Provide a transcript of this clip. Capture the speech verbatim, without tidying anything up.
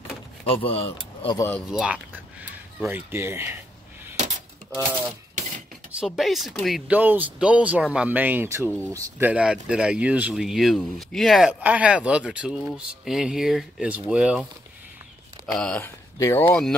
of a of a lock right there. Uh, so basically those those are my main tools that I that I usually use. You have I have other tools in here as well. Uh, they're all